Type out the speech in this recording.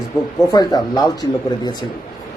Facebook প্রোফাইলটা লাল চিহ্ন করে দিয়েছিলেন।